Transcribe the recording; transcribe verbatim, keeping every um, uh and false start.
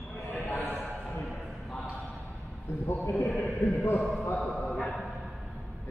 No, no.